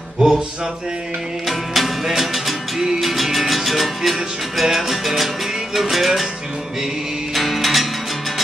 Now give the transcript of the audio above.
Oh, something's meant to be, so give it your best and leave the rest to me.